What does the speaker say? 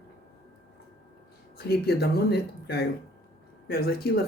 Хліб я давно не купляю. Як захотіла.